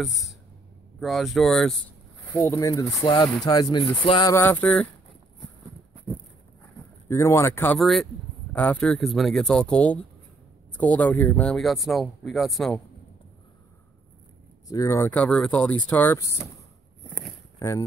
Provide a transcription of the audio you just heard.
Garage doors, fold them into the slab and ties them into the slab after. You're gonna want to cover it after, because when it gets all cold, it's cold out here, man. We got snow. We got snow. So you're gonna want to cover it with all these tarps. And